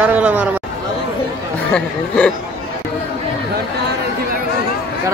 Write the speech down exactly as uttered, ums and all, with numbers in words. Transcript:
ମାର।